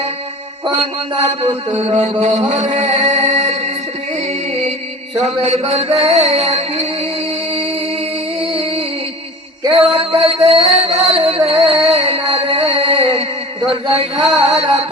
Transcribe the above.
কন্যা পুত্র ঘরের স্ত্রী সবের গর্বে একই, কেউ আটকাইতে পারবে না রে দরজায় খারাপ।